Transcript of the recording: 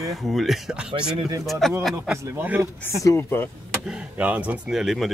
Cool. Bei den Temperaturen noch ein bisschen warm. Super. Ja, ansonsten erleben wir